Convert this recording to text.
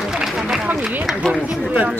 참 이해가.